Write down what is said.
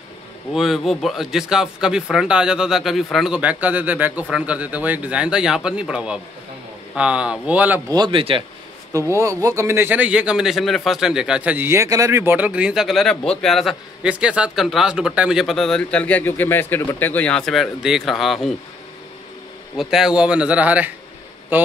वो जिसका कभी फ्रंट आ जाता था, कभी फ्रंट को बैक कर देते, बैक को फ्रंट कर देते, वो एक डिज़ाइन था, यहाँ पर नहीं पड़ा हुआ अब। हाँ, वो वाला बहुत बेचा है, तो वो कॉम्बिनेशन है। ये कॉम्बिनेशन मैंने फर्स्ट टाइम देखा। अच्छा जी, ये कलर भी बॉटल ग्रीन सा कलर है, बहुत प्यारा सा। इसके साथ कंट्रास्ट दुपट्टा है, मुझे पता चल गया क्योंकि मैं इसके दुपट्टे को यहाँ से देख रहा हूँ, वो तय हुआ हुआ नज़र आ रहा है। तो।